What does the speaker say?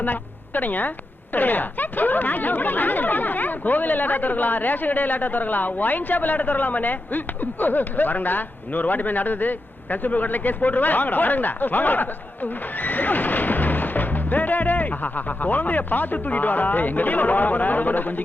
கடைங்க. கோவில லேட்டா திறக்கலாம், ரேஷன் கடையில லேட்டா திறக்கலாம், ஒயின் ஷாப் லேட்டா திறக்கலாம். அண்ணே. பாருங்கடா, இன்னொரு வாட்டி போய் நடந்தது கன்சூமர் கோர்ட்ல கேஸ் போட்டுருவேன். வாங்கடா. பாருங்கடா. வாங்கடா. டேய் டேய் டேய், குழந்தைய பார்த்து தூக்கிட்டு வாடா. எங்க கீழ போட போற. கொஞ்சம்.